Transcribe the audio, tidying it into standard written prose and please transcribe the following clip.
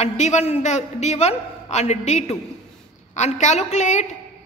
And D1 and D2, and calculate.